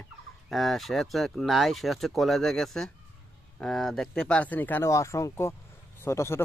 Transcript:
সে হচ্ছে নাই, সে হচ্ছে কলেজে গেছে। দেখতে পারছেন এখানে অসংখ্য ছোট ছোট।